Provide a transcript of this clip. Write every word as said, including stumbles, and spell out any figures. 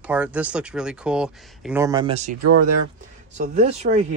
Part. This looks really cool. Ignore my messy drawer there. So this right here.